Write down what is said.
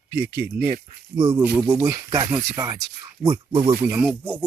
Pye kenèp. Woy, woy, woy, woy, woy. Gad yon ti paradi. Woy, woy, woy, kounya, mwen, woy, woy.